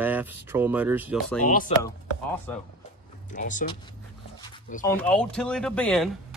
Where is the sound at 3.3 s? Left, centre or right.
Left.